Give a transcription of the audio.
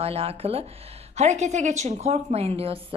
Alakalı. Harekete geçin, korkmayın diyor size.